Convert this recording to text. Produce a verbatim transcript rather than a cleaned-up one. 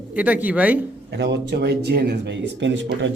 এটা কি ভাই? এটা হচ্ছে ভাই জিএনএস ভাই, স্প্যানিশ পোটার।